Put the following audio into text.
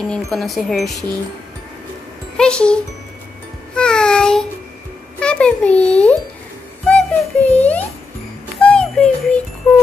Ko na si Hershey. Hershey! Hi! Hi, baby! Hi, baby! Hi, baby ko!